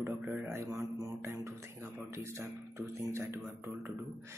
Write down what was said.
Doctor, I want more time to think about these type of two things that you have told to do.